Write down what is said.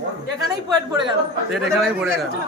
এখানেই পেট ভরে গেল। পেট এখানেই ভরে গেল।